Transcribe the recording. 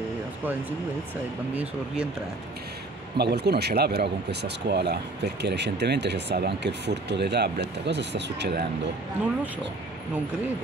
La scuola è in sicurezza e i bambini sono rientrati. Ma qualcuno ce l'ha però con questa scuola, perché recentemente c'è stato anche il furto dei tablet. Cosa sta succedendo? Non lo so, non credo.